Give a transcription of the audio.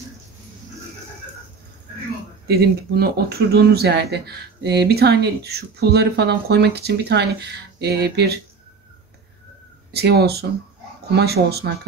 Dediğim gibi bunu oturduğunuz yerde bir tane şu pulları falan koymak için bir tane bir şey olsun, kumaş olsun arkadaşlar.